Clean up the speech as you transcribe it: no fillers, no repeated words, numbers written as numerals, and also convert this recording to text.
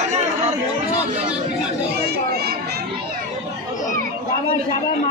शाबाश शाबाश।